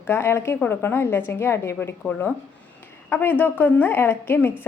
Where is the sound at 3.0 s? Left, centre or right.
Left.